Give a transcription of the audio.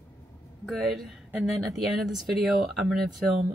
Good. And then at the end of this video, I'm gonna film